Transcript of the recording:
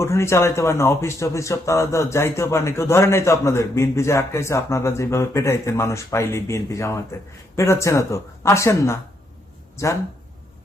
সংগঠনই চালাইতে পারে না, অফিস টফিস সব তালা দেওয়া, যাইতেও পারে না, কেউ ধরে নাই তো আপনাদের। বিএনপি যে আটকাইছে, আপনারা যেভাবে পেটাইতেন মানুষ পাইলে বিএনপি জামাতে, পেটাচ্ছে না তো, আসেন না, যান।